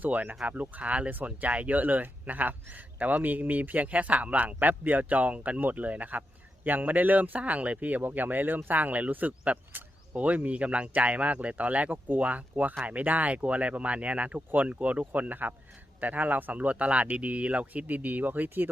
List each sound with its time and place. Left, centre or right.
0.0 s speech: right